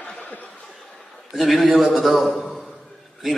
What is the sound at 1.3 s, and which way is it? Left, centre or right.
A man's voice, centre.